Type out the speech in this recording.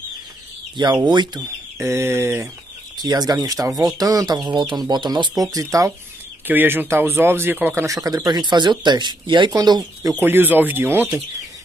Dia 8, que as galinhas estavam voltando, botando aos poucos e tal, que eu ia juntar os ovos e ia colocar na chocadeira pra gente fazer o teste. E aí quando eu colhi os ovos de ontem,